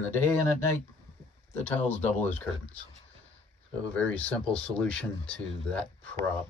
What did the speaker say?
The day and at night, the towels double as curtains. So a very simple solution to that problem.